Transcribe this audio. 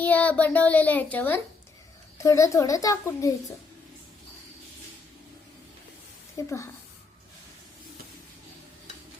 या बनवलेल्या ह्याच्यावर थोडं थोडं टाकून घ्यायचं. हे पहा.